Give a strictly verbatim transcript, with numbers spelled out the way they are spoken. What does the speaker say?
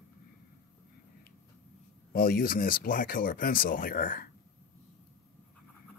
While using this black color pencil here.